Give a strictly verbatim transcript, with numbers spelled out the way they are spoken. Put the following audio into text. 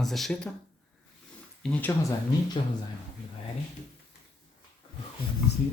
Зашито. І нічого зайвого, нічого зайвого. Двері. Виходимо звідси.